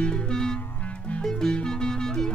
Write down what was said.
(no speech)